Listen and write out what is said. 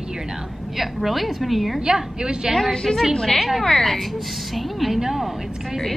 Year now. Yeah, really? It's been a year? Yeah, it was January 15th when I checked. That's insane. I know, it's crazy.